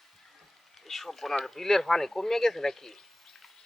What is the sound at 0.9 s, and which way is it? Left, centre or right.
Speech, centre.